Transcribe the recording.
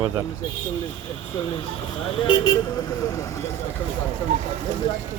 বাজার। 41, 41, 48, 48।